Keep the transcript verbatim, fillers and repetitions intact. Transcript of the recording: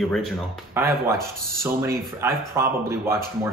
The original. I have watched so many, I've probably watched more.